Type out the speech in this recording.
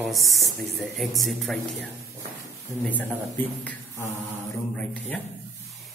Course, there's the exit right here. Then there's another big room right here.